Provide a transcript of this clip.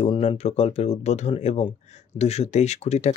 উন্নয়ন প্রকল্পের উদ্বোধন এবং 223 কোটি টাকা।